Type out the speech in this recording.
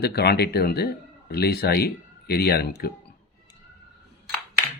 Contact வந்து release ஆகி எரிய ஆரம்பிக்கும்.